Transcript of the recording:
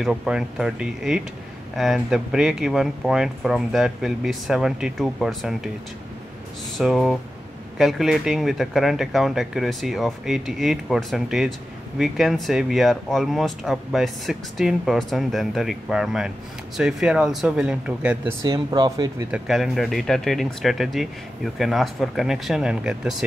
0.38, and the break even point from that will be 72%. So calculating with a current account accuracy of 88%, we can say we are almost up by 16% than the requirement. So if you are also willing to get the same profit with a calendar data trading strategy, you can ask for connection and get the same.